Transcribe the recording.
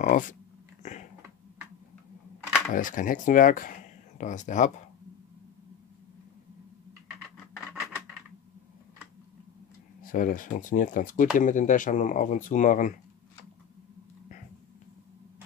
Auf. Alles kein Hexenwerk. Da ist der Hub. So, das funktioniert ganz gut hier mit den Dächern um Auf- und Zumachen.